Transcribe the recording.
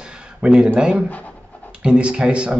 We need a name. In this case, I'm